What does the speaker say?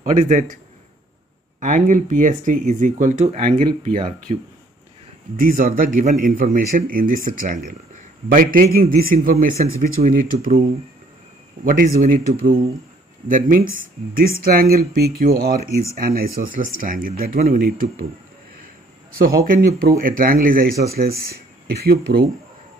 What is that? Angle PST is equal to angle PRQ. These are the given information in this triangle. By taking these informations which we need to prove, what is we need to prove? That means this triangle PQR is an isosceles triangle. That one we need to prove. So how can you prove a triangle is isosceles? If you prove